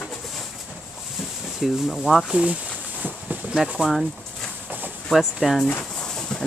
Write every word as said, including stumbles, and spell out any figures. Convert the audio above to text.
To Milwaukee, Mequon, West Bend, and